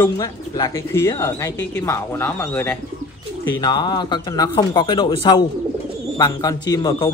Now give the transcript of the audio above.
Chung á là cái khía ở ngay cái mỏ của nó mọi người này, thì nó không có cái độ sâu bằng con chim bồ câu.